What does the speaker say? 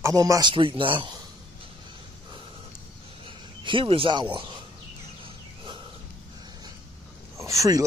I'm on my street now. Here is our free.